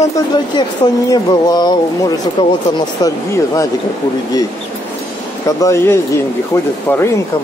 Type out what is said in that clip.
Это для тех, кто не был, а может, у кого-то ностальгия, знаете, как у людей. Когда есть деньги, ходят по рынкам.